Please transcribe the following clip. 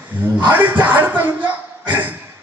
அடிச்ச அடுத்த நிமிஷம்.